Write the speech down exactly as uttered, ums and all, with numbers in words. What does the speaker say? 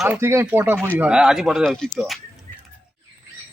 কাল থেকে আমি পটাবোই ভাই। হ্যাঁ, আজই পটাতে হবে, তুই তো।